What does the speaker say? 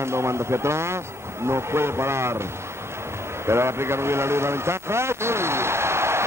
Manda hacia atrás, no puede parar. Pero ahora aplica muy bien la ley de la ventaja.